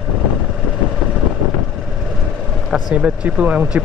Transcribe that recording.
Cacimba é um tipo